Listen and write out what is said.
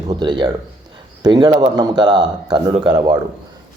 భూతుడయ్యాడు. పింగళవర్ణం కల కన్నులు కలవాడు.